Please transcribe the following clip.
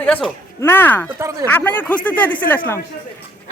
না, আপনাকে খুঁজতে দিয়ে দিছিল আসলাম।